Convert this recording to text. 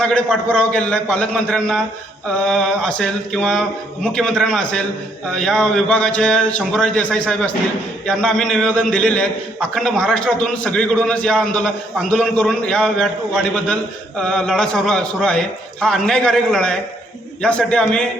कडे पाठपुरावा केलेला आहे. पालकमंत्र्यांना असेल किंवा मुख्यमंत्र्यांना असेल, या विभागाचे शंभूराज देसाई साहेब असतील, यांना आम्ही निवेदन दिलेले आहेत. अखंड महाराष्ट्रातून सगळीकडूनच या आंदोलन करून या वॅट वाढीबद्दल लढा सुरू आहे. हा अन्यायकारक लढा आहे. यासाठी आम्ही.